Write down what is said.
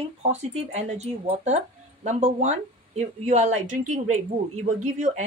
Positive energy water. Number one, if you are like drinking Red Bull, it will give you